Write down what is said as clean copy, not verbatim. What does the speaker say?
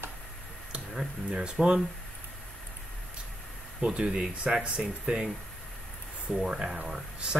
All right, and there's one. We'll do the exact same thing for our second.